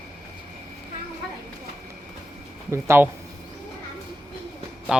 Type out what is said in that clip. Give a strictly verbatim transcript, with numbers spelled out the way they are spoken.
เบิ่งเตา เตา